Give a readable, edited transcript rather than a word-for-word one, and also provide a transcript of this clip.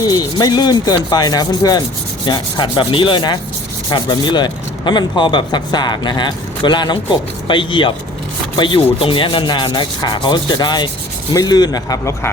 ไม่ลื่นเกินไปนะเพื่อนๆเนี่ยขัดแบบนี้เลยนะ ขัดแบบนี้เลยถ้ามันพอแบบสากๆนะฮะเวลาน้องกบไปเหยียบ ไปอยู่ตรงนี้นานๆนะขาเขาจะได้ไม่ลื่นนะครับแล้วขา